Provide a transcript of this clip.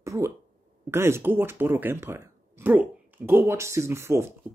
Bro, guys, go watch Boardwalk Empire. Bro, go watch season 4.